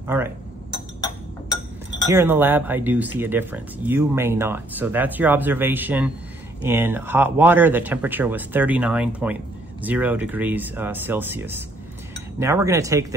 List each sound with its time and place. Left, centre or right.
0.0 s speech: centre
2.0 s speech: centre